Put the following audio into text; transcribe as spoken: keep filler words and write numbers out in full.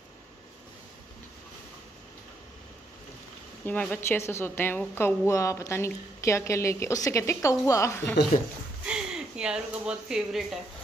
ये हमारे बच्चे ऐसे सोते हैं, वो कौआ पता नहीं क्या क्या लेके, उससे कहते हैं कौआ। यार उनका बहुत फेवरेट है।